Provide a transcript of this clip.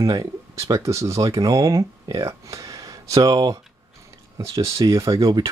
I expect this is like an ohm. Yeah. So let's just see if I go between.